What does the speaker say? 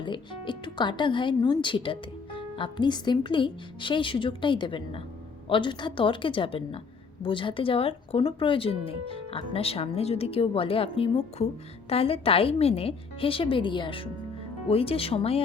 একটু কাটা ঘায়ে নুন ছিটাতে। আপনি সিম্পলি সেই সুযোগটাই দেবেন না, অযথা তর্কে যাবেন না, বোঝাতে যাওয়ার কোনো প্রয়োজন নেই। আপনার সামনে যদি কেউ বলে আপনি মুখ্যু, তাহলে তাই মেনে হেসে বেরিয়ে আসুন। ওই যে সময়।